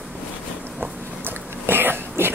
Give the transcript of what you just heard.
And, you